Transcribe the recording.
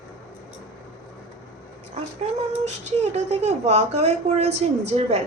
আপনার মানুষটি এটা থেকে ওয়াক অ্যাওয়ে করেছে নিজের।